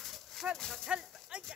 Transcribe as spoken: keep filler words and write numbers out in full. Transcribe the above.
Salva, salva. Ay, ya.